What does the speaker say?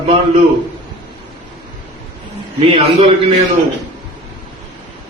అభిమానులు, మీ అందరికి నేను.